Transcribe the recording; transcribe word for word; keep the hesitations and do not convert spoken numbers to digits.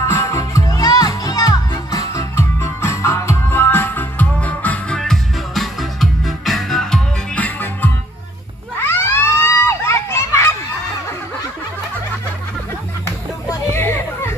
Kiyo, kiyo. Ay! Ate man!